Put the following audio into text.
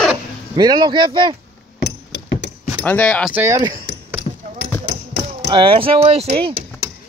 Míralo, jefe. Ande, hasta allá. Ese güey, sí.